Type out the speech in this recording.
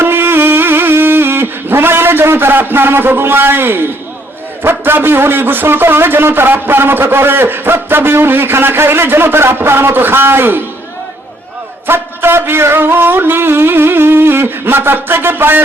ঘুমাইলে যেন তারা আপনার মতো ঘুমায়। ফাত্তাবিউনি, গোসল করলে যেন তারা আপনার মতো করে। ফাত্তাবিউনি, খানা খাইলে যেন তারা আপনার মতো খায়। ফাত্তাবিউনি, মাথার থেকে পায়ের।